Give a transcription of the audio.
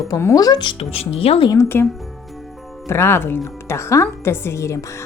Допоможуть штучні ялинки? Правильно, птахам та звірям.